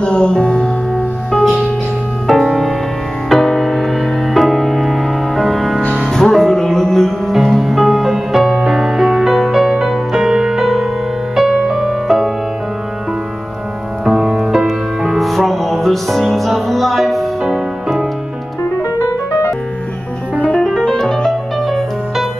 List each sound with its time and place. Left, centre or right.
0.0 s music: centre
1.3 s music: centre
14.0 s music: centre
18.8 s music: left
20.7 s music: centre